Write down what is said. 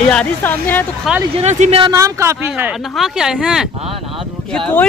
तैयारी सामने है तो खा लीजिए ना, सिर्फ मेरा नाम काफी है। नहा के आए हैं? हाँ, नहा धो के आए। ये कोई।